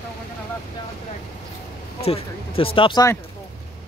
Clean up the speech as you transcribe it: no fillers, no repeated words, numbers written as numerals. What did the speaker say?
To the stop sign?